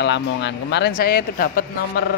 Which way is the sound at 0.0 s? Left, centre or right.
Left.